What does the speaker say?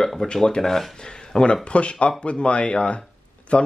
What you're looking at. I'm gonna push up with my thumb.